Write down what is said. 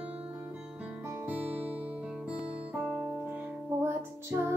What